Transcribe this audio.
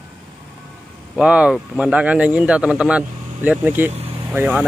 Wow, pemandangan yang indah, teman-teman. Lihat miki bagaimana.